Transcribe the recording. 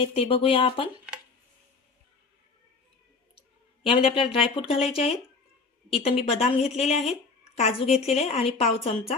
ते बघूया आपण. यामध्ये आपल्याला ड्रायफ्रूट घालायचे आहेत. इथं मी बदाम घेतलेले आहेत, काजू घेतलेले आणि पाव चमचा.